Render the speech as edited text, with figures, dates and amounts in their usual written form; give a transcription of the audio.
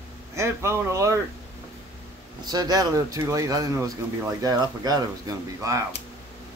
Headphone alert. I said that a little too late. I didn't know it was going to be like that. I forgot it was going to be loud.